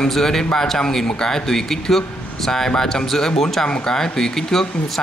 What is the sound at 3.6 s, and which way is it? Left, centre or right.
Speech, left.